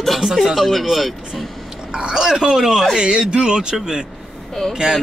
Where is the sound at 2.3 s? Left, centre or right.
Right.